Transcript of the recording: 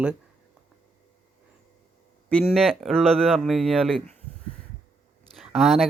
പിന്നെ ഉള്ളത് പറഞ്ഞു കഴിഞ്ഞാൽ ആന.